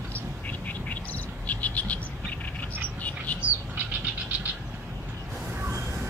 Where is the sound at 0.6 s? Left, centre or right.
Left.